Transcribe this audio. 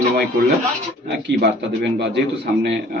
বিনিময় করলেন, কি বার্তা দেবেন বা যেহেতু সামনে?